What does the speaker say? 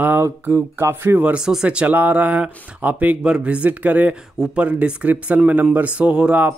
काफ़ी वर्षों से चला आ रहा है। आप एक बार विजिट करें, ऊपर डिस्क्रिप्शन में नंबर शो हो रहा, आप।